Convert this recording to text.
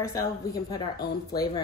Ourselves, we can put our own flavor.